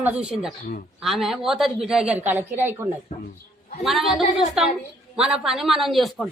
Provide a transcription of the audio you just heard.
చూసిందట. ఆమె పోతుంది బిడ్డ దగ్గర కాడ కిరాయికి ఉన్నది. మనం ఎందుకు చూస్తాం? మన పని మనం చేసుకుంటాం.